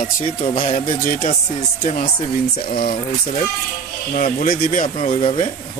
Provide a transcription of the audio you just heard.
আছি। তো ভাইয়াদের যেটা সিস্টেম আছে হোলসেলের, ওনারা বলে দিবে, আপনারা ওইভাবে।